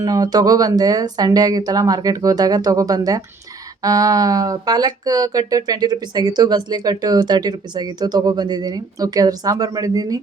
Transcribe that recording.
ತೊಗೊಬಂದೆ. Sunday ಆಗಿತ್ತಲ್ಲ, ಮಾರ್ಕೆಟ್ಗೆ ಹೋದಾಗ ತೊಗೊಬಂದೆ. ಪಾಲಕ್ ಕಟ್ಟು 20 ರುಪೀಸ್ ಆಗಿತ್ತು, ಬಸಳೆ ಕಟ್ಟು 30 ರುಪೀಸ್ ಆಗಿತ್ತು. ತೊಗೊಬಂದಿದ್ದೀನಿ. ಓಕೆ, ಅದ್ರ ಸಾಂಬಾರು ಮಾಡಿದ್ದೀನಿ.